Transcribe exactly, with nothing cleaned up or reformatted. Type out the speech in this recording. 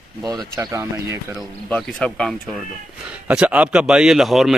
बहुत अच्छा काम है, ये करो, बाकी सब काम छोड़ दो। अच्छा, आपका भाई ये लाहौर में।